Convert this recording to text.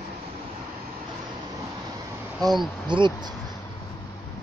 Am vrut.